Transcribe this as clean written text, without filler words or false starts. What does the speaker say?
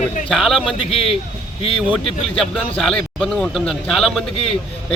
చాలా మందికి ఈ ఓటీపీలు చెప్పడానికి చాలా ఇబ్బందిగా ఉంటుందండి. చాలా మందికి.